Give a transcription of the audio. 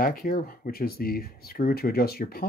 Back here, which is the screw to adjust your pump.